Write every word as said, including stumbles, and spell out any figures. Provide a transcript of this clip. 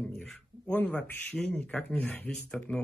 Мир. Он вообще никак не зависит от нового.